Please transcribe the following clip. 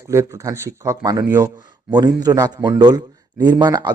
স্কুলের প্রধান শিক্ষক মাননীয় মনীন্দ্রনাথ মণ্ডল, নির্মাণ।